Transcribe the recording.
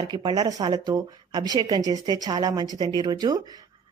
పళ్ళరసాలతో అభిషేకం చేస్తే చాలా మంచిదండి ఈరోజు.